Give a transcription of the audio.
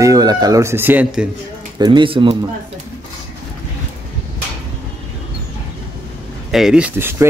Digo, la calor se siente. Permiso, mamá. Hey, this the straight.